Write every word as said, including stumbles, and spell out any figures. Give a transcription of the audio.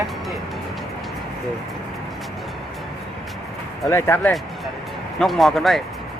เอาเลยจัดเลย ยกหมอกันไว้